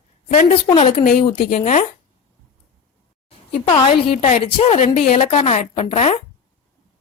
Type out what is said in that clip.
2 spoon அளவுக்கு நெய் ஊற்றிக்கங்க. இப்போ ஆயில் ஹீட் ஆயிடுச்சு. 2 ஏலக்காய் நான் ஆட் பண்ணுறேன்.